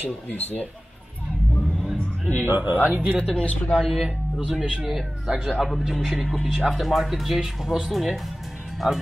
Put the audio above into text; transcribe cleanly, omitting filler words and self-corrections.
This, nie? I ani dealer tego nie sprzedaje, rozumiesz, nie? Także albo będziemy musieli kupić aftermarket gdzieś po prostu, nie?